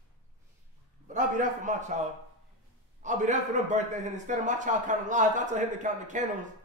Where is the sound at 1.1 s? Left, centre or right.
Centre.